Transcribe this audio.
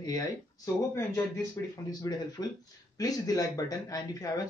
AI. So hope you enjoyed this video. From this video helpful, please hit the like button, and if you haven't